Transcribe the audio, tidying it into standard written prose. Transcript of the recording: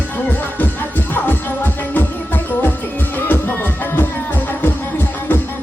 หัวอาทิตย์ทอดตัวจะหนีไปบวชชี